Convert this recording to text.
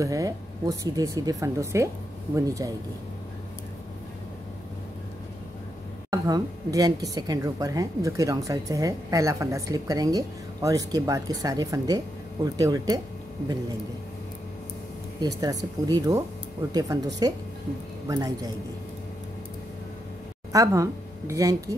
है वो सीधे सीधे फंदों से बुनी जाएगी। अब हम डिजाइन की सेकंड रो पर हैं जो कि रॉन्ग साइड से है। पहला फंदा स्लिप करेंगे और इसके बाद के सारे फंदे उल्टे उल्टे बिन लेंगे। इस तरह से पूरी रो उल्टे फंदों से बनाई जाएगी। अब हम डिजाइन की